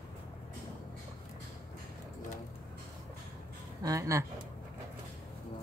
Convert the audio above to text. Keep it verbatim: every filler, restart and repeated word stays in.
Đấy, này.